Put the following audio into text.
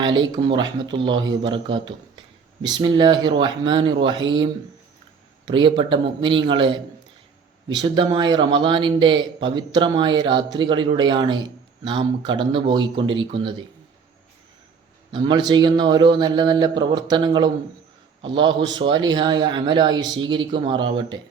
അലൈക്കും വറഹ്മത്തുള്ളാഹി വബറകാതുഹു. ബിസ്മില്ലാഹിർ റഹ്മാനിർ റഹീം. പ്രിയപ്പെട്ട മുഅ്മിനീങ്ങളെ, വിശുദ്ധമായ റമദാനിന്റെ പവിത്രമായ രാത്രികളിലൂടെയാണ് നാം കടന്നുപോയിക്കൊണ്ടിരിക്കുന്നത്. നമ്മൾ ചെയ്യുന്ന ഓരോ നല്ല നല്ല പ്രവർത്തനങ്ങളും അള്ളാഹു സ്വാലിഹായ അമലായി സ്വീകരിക്കുമാറാവട്ടെ.